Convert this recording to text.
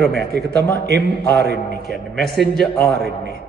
ක්‍රමයක්. ඒක තමයි mRNA කියන්නේ, මැසෙන්ජර් RNA.